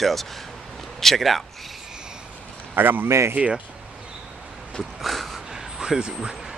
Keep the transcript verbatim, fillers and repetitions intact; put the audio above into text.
Check it out. I got my man here with, with,